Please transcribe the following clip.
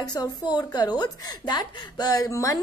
Or 4 crores, that money.